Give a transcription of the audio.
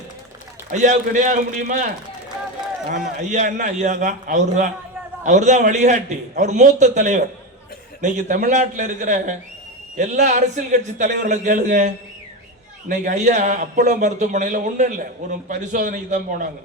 ஐயாவுக்கு இணையாக முடியுமா? ஆமா, ஐயா என்ன ஐயா தான், அவர் தான் வழிகாட்டி, அவர் மூத்த தலைவர். இன்னைக்கு தமிழ்நாட்டில் இருக்கிற எல்லா அரசியல் கட்சி தலைவர்களை கேளுங்க. இன்னைக்கு ஐயா அப்போலோ மருத்துவமனையில் ஒன்றும் இல்லை, ஒரு பரிசோதனைக்கு தான் போனாங்க.